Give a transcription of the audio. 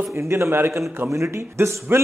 Indian American community. This will